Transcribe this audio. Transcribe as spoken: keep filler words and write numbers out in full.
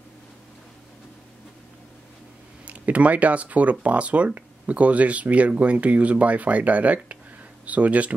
It might ask for a password because it's we are going to use Wi-Fi Direct. So just